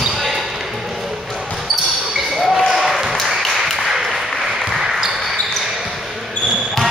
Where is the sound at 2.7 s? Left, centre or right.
Centre.